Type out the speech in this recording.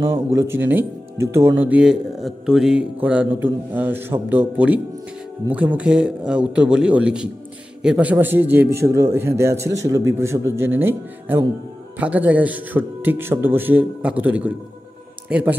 গুলো চিনে নেই, যুক্তবর্ণ দিয়ে তৈরি করা নতুন শব্দ পড়ি, মুখে মুখে উত্তর বলি ও লিখি। এর পাশাপাশি যে বিষয়গুলো এখানে দেওয়া ছিল সেগুলো বিপরীত শব্দ জেনে নেই এবং ফাঁকা জায়গায় সঠিক শব্দ বসিয়ে বাক্য তৈরি করি। এর পাশাপাশি।